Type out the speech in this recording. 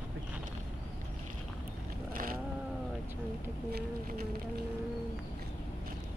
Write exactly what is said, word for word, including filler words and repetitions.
Wow, cantiknya pemandangan.